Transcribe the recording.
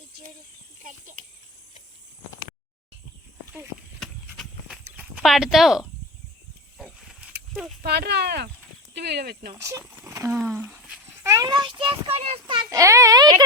పడతావు. పాట వీడియో పెట్టినావు. ఏ.